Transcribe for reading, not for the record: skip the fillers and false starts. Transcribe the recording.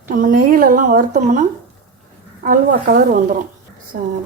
நம்ம நெய்யிலெல்லாம் வறுத்தோம்னா அல்வா கலர் வந்துடும்.